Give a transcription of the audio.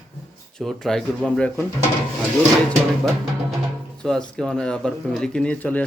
So try করবো আমরা এখন। আগেও খেয়েছি অনেকবার। সো আজকে আবার ফ্যামিলিকে নিয়ে চলে।